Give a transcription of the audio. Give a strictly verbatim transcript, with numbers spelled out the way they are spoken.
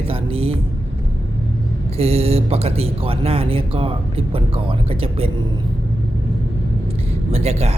ตอนนี้ คือปกติก่อนหน้านี้ก็คลิปก่อนๆก็จะเป็น บรรยากาศ